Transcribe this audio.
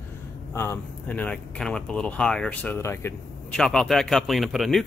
And then I kind of went up a little higher so that I could chop out that coupling and put a new